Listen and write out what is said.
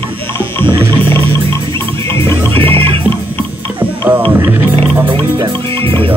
On the weekends, we are.